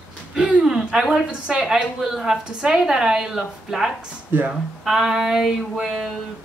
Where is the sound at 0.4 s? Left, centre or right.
Centre.